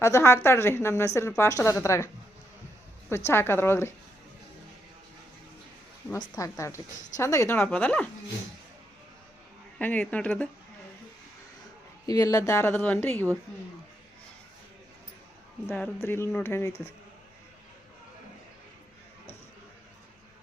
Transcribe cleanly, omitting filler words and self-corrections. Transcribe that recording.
ಅದು ಹಾಕ್ತಾಳ್ರಿ ನಮ್ಮ ಹೆಸ್ರಿನ ಫಾಸ್ಟ್ ಅದ ಅದ್ರಾಗ. ಕುಚ್ಚ ಹಾಕದ್ರೊಳಗೆ ರೀ ಮಸ್ತ್ ಹಾಕ್ತಾಳ್ರಿ. ಚಂದಾಗೈತೆ ನೋಡಪ್ಪ ಅದಲ್ಲ, ಹೆಂಗೈತೆ ನೋಡ್ರಿ ಅದು. ಇವೆಲ್ಲ ದಾರ ಅದ್ರದ್ದು ಅನ್ರಿ ಇವು ದಾರದ್ರಿ. ಇಲ್ಲ ನೋಡ್ರಿ ಹೆಂಗೈತದ.